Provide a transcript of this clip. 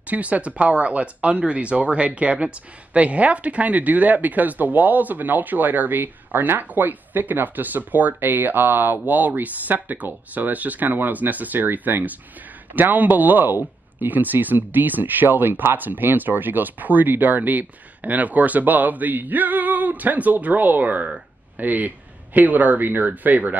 Two sets of power outlets under these overhead cabinets. They have to kind of do that because the walls of an ultralight RV are not quite thick enough to support a wall receptacle. So that's just kind of one of those necessary things. Down below, you can see some decent shelving, pots and pan storage. It goes pretty darn deep. And then, of course, above, the utensil drawer. A Haylett RV nerd favorite.